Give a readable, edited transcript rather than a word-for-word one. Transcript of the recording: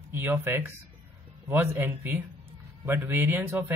E of x was NP, but variance of